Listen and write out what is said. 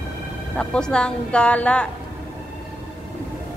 Tapos na ang gala.